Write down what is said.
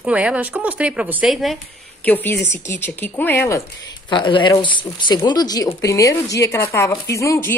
Com ela, acho que eu mostrei pra vocês, né? Que eu fiz esse kit aqui com ela. Era o segundo dia, o primeiro dia que ela tava, fiz num dia.